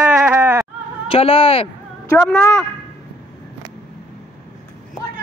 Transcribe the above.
चलो चुप ना।